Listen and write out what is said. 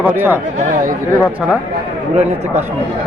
বাচ্চা? হ্যাঁ, এই যে এই বাচ্চা না? বুড়ানি হচ্ছে কাশ্মীরি।